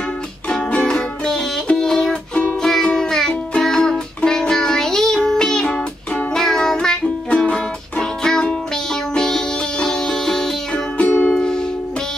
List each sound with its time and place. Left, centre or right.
0.5 s music: centre
11.1 s music: left
11.3 s music: centre